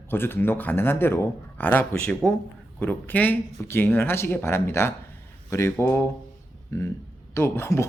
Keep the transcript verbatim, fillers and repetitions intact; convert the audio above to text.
거주 등록 가능한 대로 알아보시고 그렇게 부킹을 하시길 바랍니다. 그리고 음, 또 뭐.